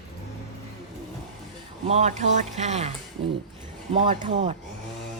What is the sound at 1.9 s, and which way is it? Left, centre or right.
Speech, right.